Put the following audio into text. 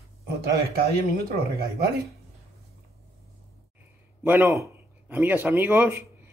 Otra vez, cada 10 minutos lo regáis, ¿vale? Bueno, amigas, amigos,